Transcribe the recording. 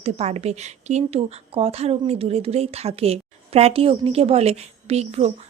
পারবে, কিন্তু কথার অগ্নি দূরে দূরেই থাকে। প্র্যাটি অগ্নিকে বলে, বিগ ব্রো।